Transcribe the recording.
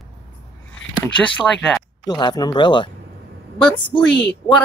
And just like that, you'll have an umbrella. But Splee, what